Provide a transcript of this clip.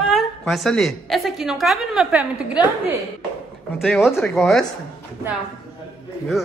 Com essa ali. Essa aqui não cabe no meu pé, é muito grande. Não tem outra igual essa? Não. Meu,